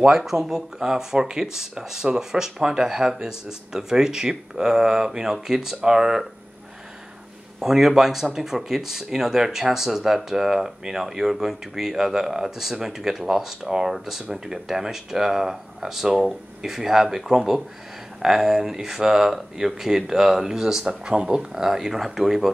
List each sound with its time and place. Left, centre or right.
0.0 s speech: centre
7.6 s speech: centre
21.4 s speech: centre